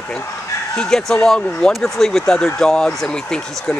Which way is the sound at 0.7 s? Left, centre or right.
Centre.